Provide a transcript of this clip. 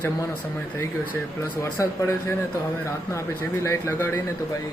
જમવાનો સમય થઈ ગયો છે, પ્લસ વરસાદ પડે છે ને, તો હવે રાતના આપણે જેવી લાઇટ લગાડીને તો ભાઈ.